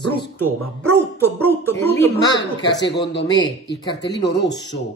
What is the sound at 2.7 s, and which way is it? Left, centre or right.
Speech, left.